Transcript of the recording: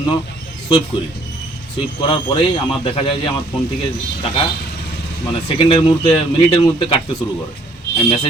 জন্য সুইপ করি। সুইপ করার পরেই আমার দেখা যায় যে আমার ফোন থেকে টাকা মানে সেকেন্ডের মুহূর্তে, মিনিটের মধ্যে কাটতে শুরু করে। আমি মেসেজ।